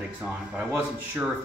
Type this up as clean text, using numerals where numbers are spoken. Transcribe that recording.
On it, but I wasn't sure if